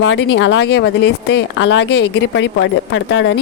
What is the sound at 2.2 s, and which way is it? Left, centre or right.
A woman's voice, left.